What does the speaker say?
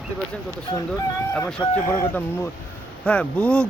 দেখতে পাচ্ছেন কত সুন্দর। এবং সবচেয়ে বড় কথা, হ্যাঁ, বুক।